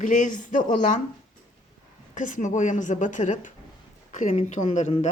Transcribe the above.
Glaze'de olan kısmı boyamıza batırıp kremin tonlarında.